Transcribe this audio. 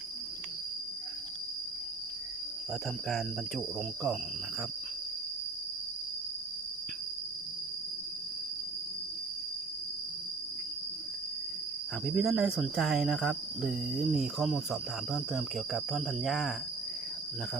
ก็ทำการบรรจุลงกล่องนะครับ หากพี่ๆท่านใดสนใจนะครับ หรือมีข้อมูลสอบถามเพิ่มเติมเกี่ยวกับท่อนพันหญ้า นะครับ